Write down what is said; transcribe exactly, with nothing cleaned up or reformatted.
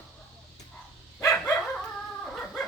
(no speech)